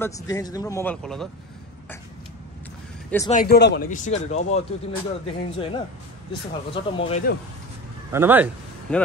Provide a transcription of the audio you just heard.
देखिन्छ तिम्रो मोबाइल खोल त। यसमा एक दुईवटा भनेको स्टिकरहरू अब त्यो तिमीले एक दुईवटा देखाइदिन्छु होइन, त्यस्तो खालको चट्ट मगाइदेऊ होइन भाइ।